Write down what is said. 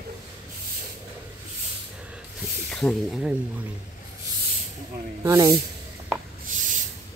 Clean every morning. Morning. Morning.